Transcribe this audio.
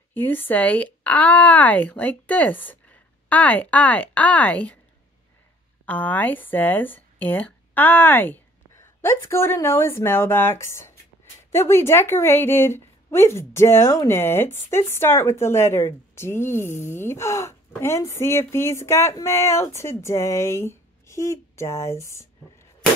You say I, like this. I, I, I. I says I, I. Let's go to Noah's mailbox that we decorated with donuts that start with the letter D and see if he's got mail today. He does.